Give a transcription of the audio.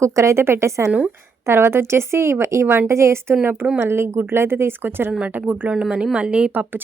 Cooker అయితే పెట్టేశాను. తర్వాత వచ్చేసి ఈ వంట చేస్తున్నప్పుడు మళ్ళీ గుడ్లు అయితే తీసుకొచ్చారనమాట. గుడ్లు వండమని మళ్ళీ పప్పు.